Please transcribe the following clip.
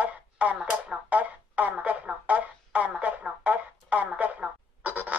F M Techno F M Techno F M Techno F M Techno.